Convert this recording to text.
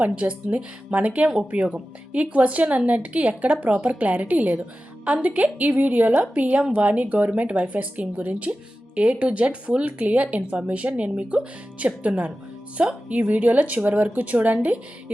పనిచేస్తుంది, మనకేం ఉపయోగం? ఈ క్వశ్చన్ అన్నిటికీ ఎక్కడ ప్రాపర్ క్లారిటీ లేదు. అందుకే ఈ వీడియోలో PM Vani government wifi scheme గురించి A to Z full clear information నేను మీకు చెప్తున్నాను. సో ఈ వీడియోలో చివరి వరకు చూడండి.